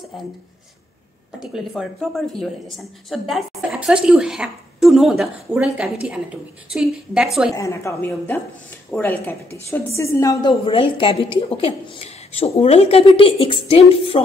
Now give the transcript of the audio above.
And particularly for proper visualization. So that's at first you have to know the oral cavity anatomy. So that's why anatomy of the oral cavity. So this is now the oral cavity. Okay. So oral cavity extends from